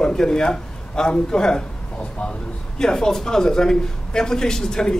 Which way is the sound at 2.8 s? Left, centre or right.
Centre.